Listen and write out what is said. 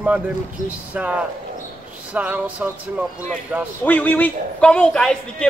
Mande m kisa sa yon santiman pou lòt gason. Wi, wi, wi. Kòman ou ka esplike?